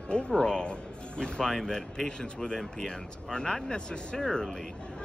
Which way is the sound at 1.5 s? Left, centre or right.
Centre.